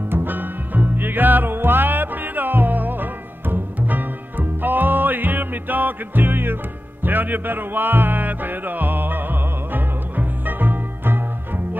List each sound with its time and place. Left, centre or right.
0.1 s music: right